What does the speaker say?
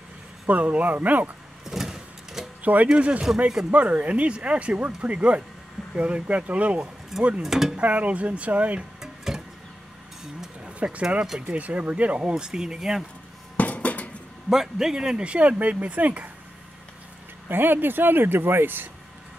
Put out a lot of milk. So I use this for making butter, and these actually work pretty good. You know, they've got the little wooden paddles inside. Fix that up in case I ever get a Holstein again. But digging in the shed made me think. I had this other device.